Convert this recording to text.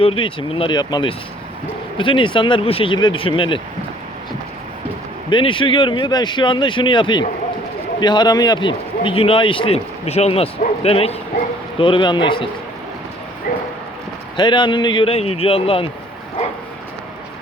Gördüğü için bunları yapmalıyız. Bütün insanlar bu şekilde düşünmeli. Beni şu görmüyor, ben şu anda şunu yapayım. Bir haramı yapayım, bir günah işleyeyim, bir şey olmaz demek doğru bir anlayış değil. Her anını gören Yüce Allah'ın.